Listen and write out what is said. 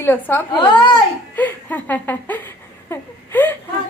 সব ফেলে দিল।